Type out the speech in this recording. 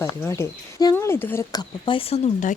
പരിപാടി. ഞങ്ങൾ ഇതുവരെ കപ്പ പായസം ഒന്നും ഉണ്ടാക്കി.